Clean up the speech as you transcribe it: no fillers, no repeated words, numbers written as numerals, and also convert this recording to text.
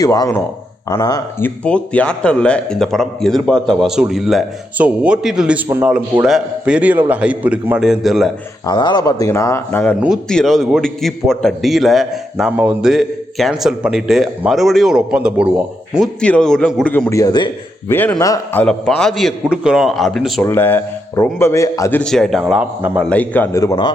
வாங்கினோம். ஆனால் இப்போது தியேட்டரில் இந்த படம் எதிர்பார்த்த வசூல் இல்லை. So OTT release பண்ணாலும் கூட பெரிய அளவில் ஹைப் இருக்குமா அப்படின்னு தெரில. அதனால் பார்த்தீங்கன்னா நாங்கள் 120 கோடிக்கு போட்ட டீலை நாம் வந்து கேன்சல் பண்ணிவிட்டு மறுபடியும் ஒரு ஒப்பந்தம் போடுவோம். 120 கோடிலாம் கொடுக்க முடியாது, வேணும்னா அதில் பாதியை கொடுக்குறோம் அப்படின்னு சொல்ல ரொம்பவே அதிர்ச்சி ஆகிட்டாங்களாம் நம்ம லைக்கா நிறுவனம்.